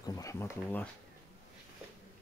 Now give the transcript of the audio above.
ورحمة الله.